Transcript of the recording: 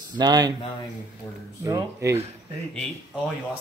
9. 9 orders. No. 8. 8. 8. Oh, you lost.